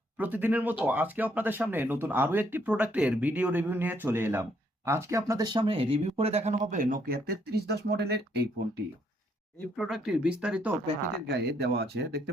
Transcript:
প্রতিদিনের মতো আজকে আপনাদের সামনে নতুন আরো একটি প্রোডাক্টের ভিডিও রিভিউ নিয়ে চলে এলাম। আজকে আপনাদের সামনে রিভিউ করে দেখানো হবে নোকিয়া 3310 মডেলের এই ফোনটি। এই প্রোডাক্টটির বিস্তারিত প্যাকেটের গায়ে দেওয়া আছে, দেখতে।